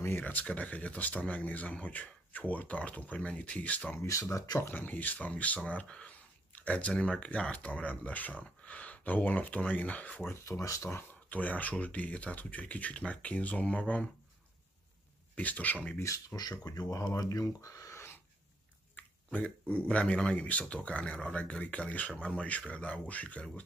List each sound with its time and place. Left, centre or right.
0.1 s speech: left
4.0 s speech: left
4.6 s speech: left
10.4 s speech: left
11.2 s speech: left
15.3 s speech: left
16.0 s speech: left
19.3 s speech: left